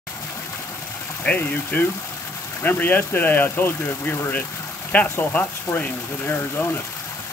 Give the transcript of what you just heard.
Hey YouTube, remember yesterday I told you we were at Castle Hot Springs in Arizona.